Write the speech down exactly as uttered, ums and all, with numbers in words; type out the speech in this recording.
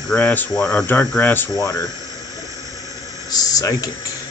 Grass, water, or dark grass, water. Psychic.